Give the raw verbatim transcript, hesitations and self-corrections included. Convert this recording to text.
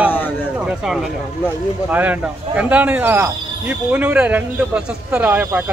രസമാണല്ലോ. അതുണ്ടോ എന്താണ് ആ, ഈ പൂനൂരെ രണ്ട് പ്രശസ്തരായ.